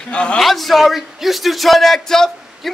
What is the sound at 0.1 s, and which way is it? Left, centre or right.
Speech, left.